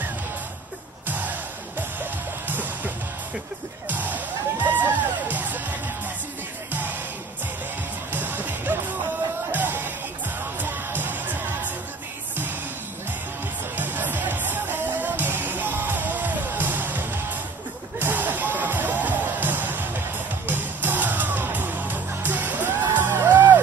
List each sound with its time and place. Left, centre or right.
1.0 s music: right
3.9 s music: right
6.7 s music: right
8.1 s music: right
13.7 s music: right